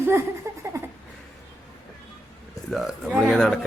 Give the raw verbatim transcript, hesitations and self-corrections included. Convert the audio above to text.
ഇതാ നമ്മളിങ്ങനെ നടക്ക.